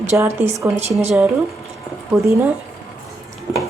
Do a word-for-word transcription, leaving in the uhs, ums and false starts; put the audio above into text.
Jar తీసుకొని చిన్న జారు, పుదీనా.